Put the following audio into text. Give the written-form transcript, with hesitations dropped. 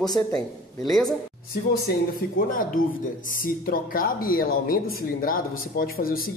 Você tem, beleza? Se você ainda ficou na dúvida se trocar a biela aumenta a cilindrada, você pode fazer o seguinte.